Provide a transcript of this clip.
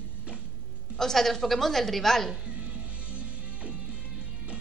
O sea, de los Pokémon del rival.